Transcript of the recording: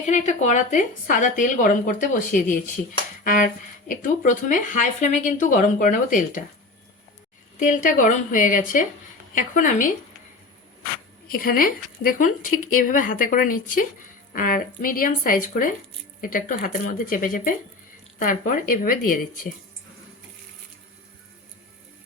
এখানে একটা কড়াতে সাদা তেল গরম করতে বসিয়ে দিয়েছি। আর একটু প্রথমে হাই ফ্লেমে কিন্তু গরম করে নেব তেলটা। তেলটা গরম হয়ে গেছে। এখন আমি এখানে দেখুন ঠিক এভাবে হাতে করে নিচ্ছি, আর মিডিয়াম সাইজ করে এটা একটু হাতের মধ্যে চেপে চেপে তারপর এভাবে দিয়ে দিচ্ছি।